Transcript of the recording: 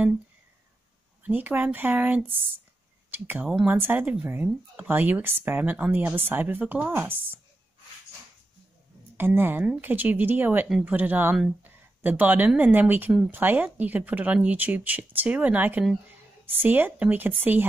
One of your grandparents to go on one side of the room while you experiment on the other side with a glass. And then could you video it and put it on the bottom, and then we can play it? You could put it on YouTube too, and I can see it, and we could see